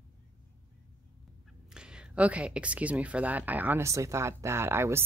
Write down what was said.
Okay, excuse me for that. I honestly thought that I was